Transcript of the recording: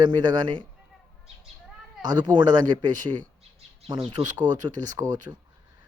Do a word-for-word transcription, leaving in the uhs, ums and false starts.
మీద కానీ అదుపు ఉండదని చెప్పేసి మనం చూసుకోవచ్చు, తెలుసుకోవచ్చు.